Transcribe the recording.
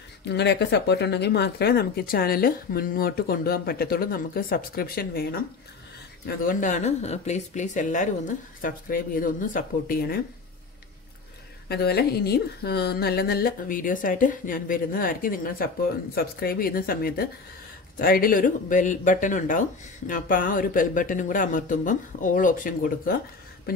നിങ്ങളുടെയൊക്കെ സപ്പോർട്ട് ഉണ്ടെങ്കിൽ മാത്രമേ നമുക്ക് ഈ ചാനൽ മുന്നോട്ട് കൊണ്ടുപോകാൻ പറ്റത്തുള്ളൂ. നമുക്ക് സബ്സ്ക്രിപ്ഷൻ വേണം. അതുകൊണ്ടാണ് പ്ലീസ് പ്ലീസ് എല്ലാവരും ഒന്ന് സബ്സ്ക്രൈബ് ചെയ്ത് ഒന്ന് സപ്പോർട്ട് ചെയ്യണേ. അതുപോലെ ഇനിയും നല്ല നല്ല വീഡിയോസായിട്ട് ഞാൻ വരുന്നതായിരിക്കും. നിങ്ങൾ സബ്സ്ക്രൈബ് ചെയ്യുന്ന സമയത്ത് സൈഡിലൊരു ബെൽ ബട്ടൺ ഉണ്ടാവും. അപ്പോൾ ആ ഒരു ബെൽ ബട്ടണും കൂടെ അമർത്തുമ്പം ഓൾ ഓപ്ഷൻ കൊടുക്കുക. അപ്പം